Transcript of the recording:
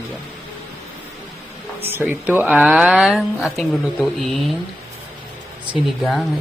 So, ito ang ating lulutuin. Sinigang.